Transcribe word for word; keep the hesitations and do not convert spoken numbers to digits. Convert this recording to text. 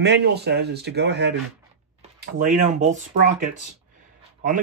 Manual says is to go ahead and lay down both sprockets on the